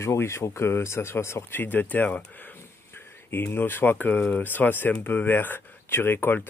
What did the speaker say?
Jour, il faut que ça soit sorti de terre. Il ne soit que soit c'est un peu vert, tu récoltes.